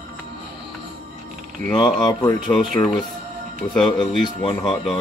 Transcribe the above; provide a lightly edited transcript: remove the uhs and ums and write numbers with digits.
Do not operate toaster without at least one hot dog.